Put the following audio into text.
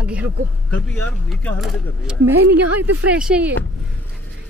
आगे रुको। कभी यार ये क्या हालत कर रही है? मैं नहीं, यहाँ इतने फ्रेश है ये।